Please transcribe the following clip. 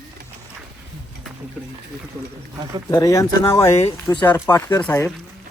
तर यांचं नाव आहे तुषार पाटकर साहेब.